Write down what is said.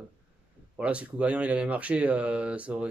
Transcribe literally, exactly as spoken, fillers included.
Voilà, si le coup gagnant il avait marché, euh, ça aurait,